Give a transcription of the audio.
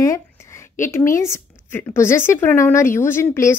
It means possessive pronoun are used in place.